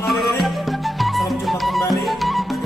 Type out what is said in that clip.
Adik-adik, salam jumpa kembali.